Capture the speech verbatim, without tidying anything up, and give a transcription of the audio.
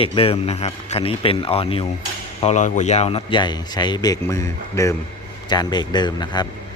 รกเดิมนะครับ คันนี้เป็น All New เพลาลอยหัวยาวน็อตใหญ่ใช้เบรกมือเดิม จานเบรกเดิมนะครับ